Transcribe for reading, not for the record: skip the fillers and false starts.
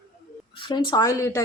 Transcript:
Friends, oil heat.